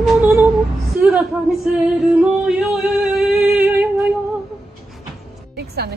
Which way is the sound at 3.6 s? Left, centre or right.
Centre.